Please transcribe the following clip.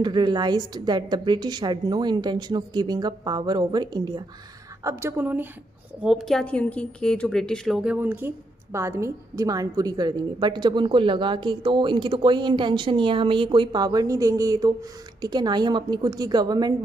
Realized that the British had no intention of giving up power over India. अब जब उन्होंने hope क्या थी उनकी कि जो ब्रिटिश लोग हैं वो उनकी बाद में डिमांड पूरी कर देंगे, बट जब उनको लगा कि तो इनकी तो कोई इंटेंशन नहीं है, हमें ये कोई पावर नहीं देंगे ये तो ठीक है, ना ही हम अपनी खुद की गवर्नमेंट।